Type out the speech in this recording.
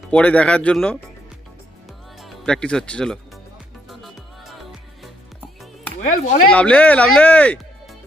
পরে দেখার জন্য প্র্যাকটিস হচ্ছে। চলো, লাভলে লাভলে।